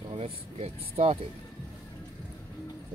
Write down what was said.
So let's get started.